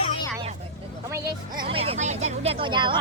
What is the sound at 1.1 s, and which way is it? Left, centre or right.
Speech, centre.